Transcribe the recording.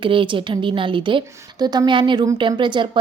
રહે છે ઠંડીના લીધે. તો તમે આને રૂમ ટેમ્પરેચર પર.